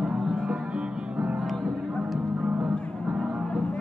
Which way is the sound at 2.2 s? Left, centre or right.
Right.